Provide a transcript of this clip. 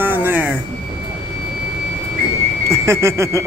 On there.